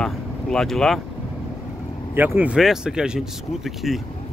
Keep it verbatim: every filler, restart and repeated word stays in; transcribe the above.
Pro lado de lá. E a conversa que a gente escuta aqui.